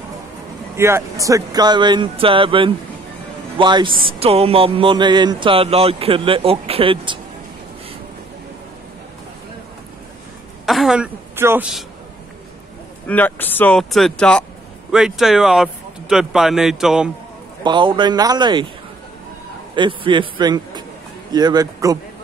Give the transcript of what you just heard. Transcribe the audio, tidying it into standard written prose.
Yet to go in there and waste all my money in there like a little kid. And just next door to that, we do have the Benidorm Bowling Alley. If you think you're a good